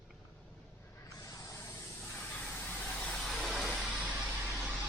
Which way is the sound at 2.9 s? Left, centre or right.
Centre.